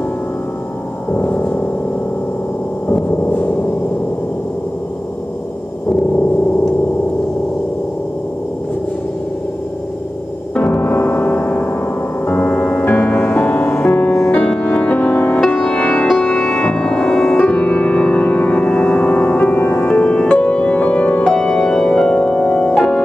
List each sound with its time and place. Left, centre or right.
1.1 s gong: left
3.1 s gong: left
10.5 s music: left
12.8 s music: left
13.1 s music: left
16.1 s music: centre; by 21.2 s left
21.2 s music: centre